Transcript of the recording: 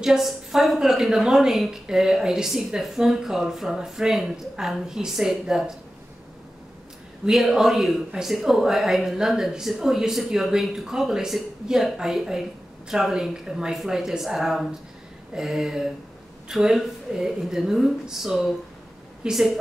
Just 5 o'clock in the morning, I received a phone call from a friend, and he said that, "Where are you?" I said, "Oh, I'm in London." He said, "Oh, you said you are going to Kabul." I said, "Yeah, I'm traveling. My flight is around 12 in the noon." So he said,